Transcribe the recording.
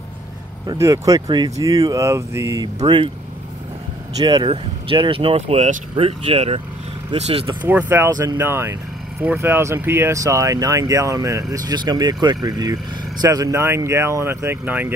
I'm gonna do a quick review of the Brute Jetter, Jetters Northwest Brute Jetter. This is the 4009, 4000 PSI, 9 gallon a minute. This is just gonna be a quick review. This has a 9 gallon, I think 9